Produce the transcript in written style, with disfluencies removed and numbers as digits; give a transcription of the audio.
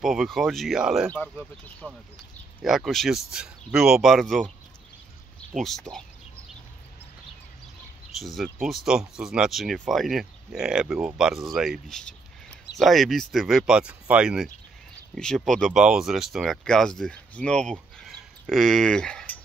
Powychodzi, ale bardzo wyczyszczone było. Jakoś było bardzo pusto. Czy pusto, to znaczy nie fajnie? Nie, było bardzo zajebiście. Zajebisty wypad, fajny. Mi się podobało zresztą jak każdy. Znowu.